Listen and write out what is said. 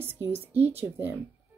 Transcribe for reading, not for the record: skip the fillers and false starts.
Rescues each of them.